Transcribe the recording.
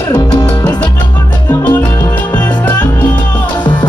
Este año con el amor yo me esclavo.